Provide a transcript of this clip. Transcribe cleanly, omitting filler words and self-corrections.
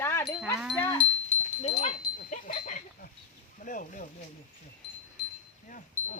จ้าดึงมันจ้า ดึงมัน มาเร็วเร็วเร็วเร็ว เนี่ย